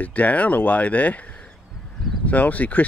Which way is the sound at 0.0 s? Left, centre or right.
Left.